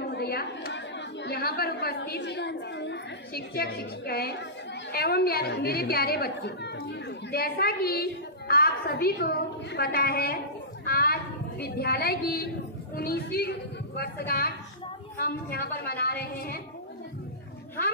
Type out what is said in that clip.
महोदया, यहाँ पर उपस्थित शिक्षक शिक्षिकाएं एवं मेरे प्यारे बच्चे, जैसा कि आप सभी को पता है, आज विद्यालय की 19वीं वर्षगांठ हम यहाँ पर मना रहे हैं। हम।